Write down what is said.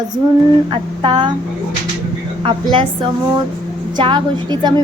अजून आत्ता आपल्यासमोर ज्या गोष्टीचा मी.